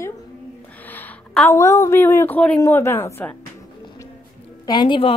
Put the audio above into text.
I will be recording more Battlefront. And Evolve.